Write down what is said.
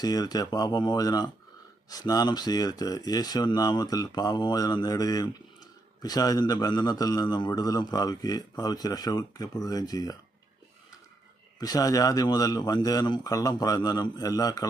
സ്വീകരിച്ച് പാപമോചന സ്നാനം സ്വീകരിച്ച് യേശുവിൻ നാമത്തിൽ പാപമോചനം നേടുകയും പിശാചിന്റെ ബന്ധനത്തിൽ നിന്നും വിടുതലും പ്രാപിച്ച് രക്ഷിക്കപ്പെടുകയും ചെയ്യുക. പിശാച് ആദ്യം മുതൽ വഞ്ചകനും കള്ളം പറയുന്നവനും എല്ലാ കള്ള.